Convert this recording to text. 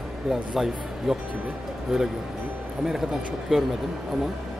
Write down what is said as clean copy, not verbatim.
Biraz zayıf, yok gibi. Öyle görünüyor. Amerika'dan çok görmedim ama.